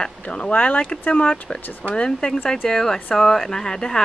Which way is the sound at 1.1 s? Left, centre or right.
Left.